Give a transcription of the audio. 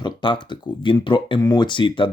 про тактику, він про емоції та